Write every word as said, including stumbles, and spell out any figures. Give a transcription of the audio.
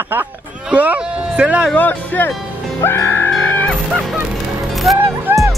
Quoi? C'est là, oh shit.